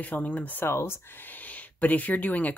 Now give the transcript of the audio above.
Filming themselves. But if you're doing a